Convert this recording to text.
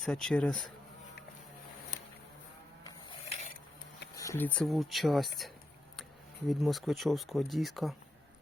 Через шліцеву часть від москвичовського диска.